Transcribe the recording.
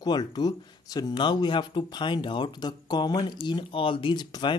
Equal to, so now we have to find out the common in all these prime.